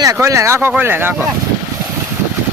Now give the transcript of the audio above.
ખોલ નાખ, આખો ખોલ નાખ, આખો.